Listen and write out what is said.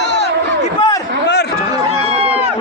Keeper!